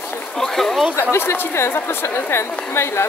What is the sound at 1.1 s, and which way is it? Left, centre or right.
A woman's voice, left.